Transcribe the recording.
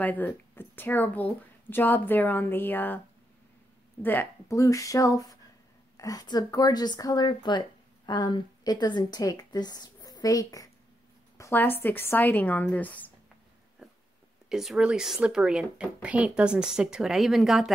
By the terrible job there on the blue shelf. It's a gorgeous color, but it doesn't take. This fake plastic siding on this is really slippery and paint doesn't stick to it. I even got